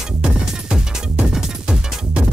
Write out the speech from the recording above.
(no speech)